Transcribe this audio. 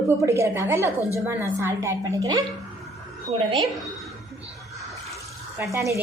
உப்பு பிடிக்கிறதுக்காக இல்லை கொஞ்சமாக நான் சால்ட் ஆட் பண்ணிக்கிறேன். கூடவே பட்டாணி.